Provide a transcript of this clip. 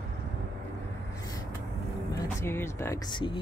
Matt's here is back seat.